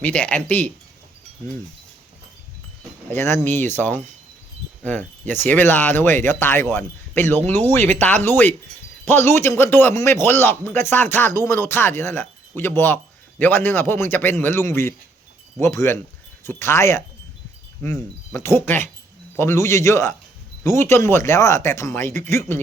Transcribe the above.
มีแต่แอนตี้ เพราะฉะนั้นมีอยู่สอง อย่าเสียเวลานะเว้ยเดี๋ยวตายก่อน ไปหลงรู้อย่าไปตามรู้อีกเพราะรู้จำกันตัวมึงไม่พ้นหรอกมึงก็สร้างธาตุรู้มโนธาตุอยู่นั่นแหละกูจะบอกเดี๋ยววันหนึ่งอ่ะพวกมึงจะเป็นเหมือนลุงหวีด บัวเผื่อนสุดท้ายอ่ะ มันทุกข์ไงพอมันรู้เยอะๆอ่ะรู้จนหมดแล้วอ่ะแต่ทำไมลึกๆมัน